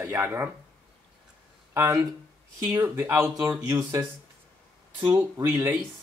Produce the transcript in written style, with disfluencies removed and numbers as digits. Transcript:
Diagram. And here the author uses two relays.